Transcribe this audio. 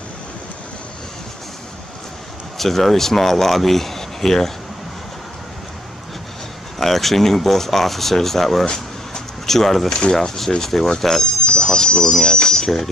It's a very small lobby here. I actually knew both officers that were, two out of the three officers, they worked at the hospital with me as security.